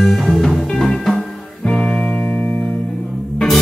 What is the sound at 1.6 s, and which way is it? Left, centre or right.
Music, left.